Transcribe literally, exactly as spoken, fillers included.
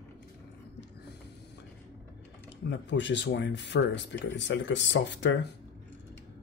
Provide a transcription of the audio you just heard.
I'm gonna push this one in first because it's a little softer.